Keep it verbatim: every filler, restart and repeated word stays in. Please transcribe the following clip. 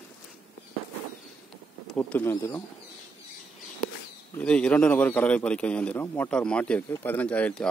தூத்து இயந்திரம். இது இரண்டு நபர் கடலை பறிக்கும் இயந்திரம். மோட்டார் மாட்டியிருக்கு. பதினஞ்சாயிரத்தி.